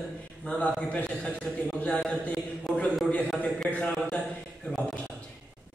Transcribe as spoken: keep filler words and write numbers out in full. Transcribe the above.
माँ बाप के पैसे खर्च करते, वक्त ज़ाया करते हैं, होटल की रोटियाँ खाते हैं, पेट खराब होता है, फिर वापस आते हैं।